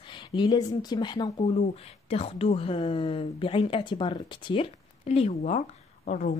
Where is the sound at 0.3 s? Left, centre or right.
Centre.